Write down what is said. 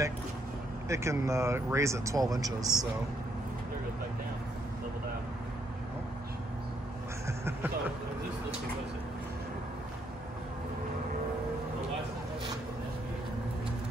It can raise it 12 inches, so. There it goes back down. Leveled out. Oh. So this, let's see, what is it? The last time.